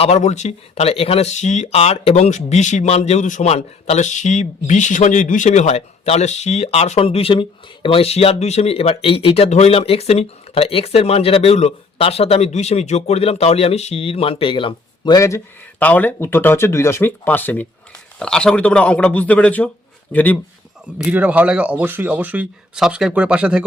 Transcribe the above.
আবার বলছি, তাহলে এখানে সি আর এবং বিসির মান যেহেতু সমান, তাহলে বিসি সমান যদি 2 সেমি হয়, তাহলে সি আর সমান 2 সেমি এবং এই সি আর 2 সেমি। এবার এইটা ধরে নিলাম এক্স সেমি, তাহলে এক্সের মান যেটা বেরোলো তার সাথে আমি 2 সেমি যোগ করে দিলাম, তাহলে আমি সির মান পেয়ে গেলাম। বোঝা গেছে? তাহলে উত্তরটা হচ্ছে 2.5 সেমি। তাহলে আশা করি তোমরা অঙ্কটা বুঝতে পেরেছো। যদি ভিডিওটা ভালো লাগে, অবশ্যই অবশ্যই সাবস্ক্রাইব করে পাশে থেকো।